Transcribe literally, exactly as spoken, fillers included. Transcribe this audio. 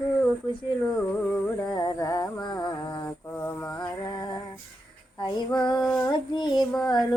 కుశలుడ Rama Kumara Ayodhya Balu.